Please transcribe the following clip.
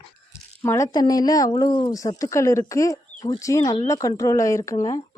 மழை தண்ணியில் அவ்வளோ சத்துக்கள் இருக்குது. பூச்சியும் நல்லா கண்ட்ரோல் ஆகிருக்குங்க.